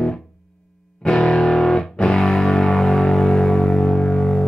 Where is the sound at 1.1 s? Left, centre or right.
Centre.